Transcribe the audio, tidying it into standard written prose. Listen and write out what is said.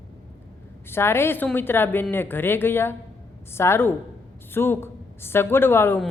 ચારેય સુમિત્રાબેનને ઘરે ગયા. સારું સુખ સગવડવાળું.